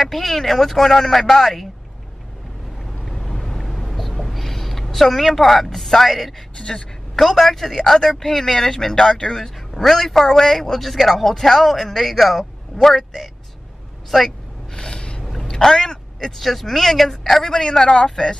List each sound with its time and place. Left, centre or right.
0.0 s speech: centre
3.1 s boat: centre
3.8 s a sound: centre
7.2 s speech: centre
14.7 s a sound: left
15.4 s speech: centre